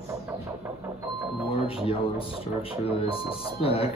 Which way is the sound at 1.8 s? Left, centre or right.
Centre.